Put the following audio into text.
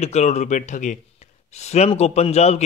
करोड़ रुपए ठगे। स्वयं को पंजाब के।